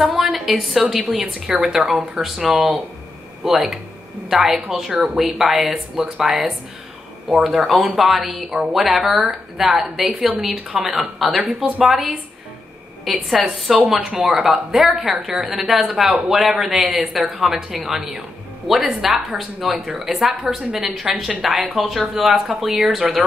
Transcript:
Someone is so deeply insecure with their own personal, like, diet culture, weight bias, looks bias, or their own body or whatever, that they feel the need to comment on other people's bodies, it says so much more about their character than it does about whatever it is they're commenting on you. What is that person going through? Is that person been entrenched in diet culture for the last couple years, or their